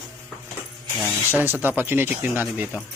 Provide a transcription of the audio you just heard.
Yan, isa rin sa dapat chine-check din natin dito.